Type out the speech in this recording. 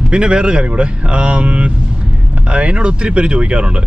പിന്നെ വേറൊരു കാര്യം കൂടെ, എന്നോട് ഒത്തിരി പേര് ചോദിക്കാറുണ്ട്.